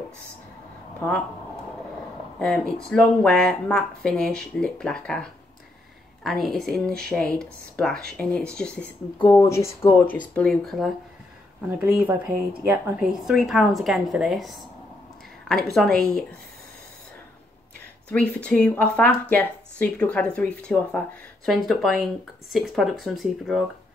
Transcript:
Part. It's long wear matte finish lip lacquer, and it is in the shade Splash, and it's just this gorgeous, gorgeous blue colour. And I believe I paid, yep, I paid £3 again for this, and it was on a 3 for 2 offer. Yeah, Superdrug had a 3 for 2 offer, so I ended up buying 6 products from Superdrug.